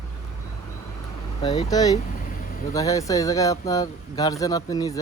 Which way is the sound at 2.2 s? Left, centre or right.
Left.